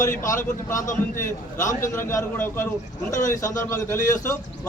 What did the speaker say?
మరి పాలకుర్తి ప్రాంతం నుంచి రామచంద్రం గారు కూడా ఒకరు ఉంటారని సందర్భంగా తెలియజేస్తూ.